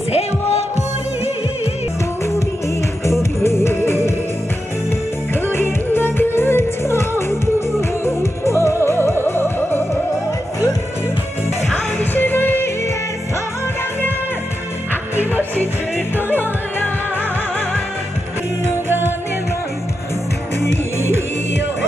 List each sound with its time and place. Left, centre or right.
3.1 s music: left
5.3 s music: left
12.0 s music: left
16.2 s music: left
18.9 s music: right